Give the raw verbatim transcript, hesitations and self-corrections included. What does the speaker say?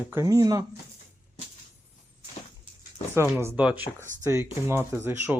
Каміна. Це у нас датчик з цієї кімнати зайшов.